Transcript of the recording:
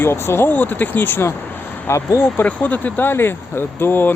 Обслуговувати технічно, або переходити далі до.